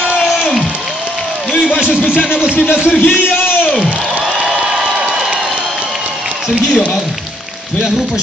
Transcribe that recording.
Ну і ваші спеціальні оплески для Сергія! Сергію, а твоя група.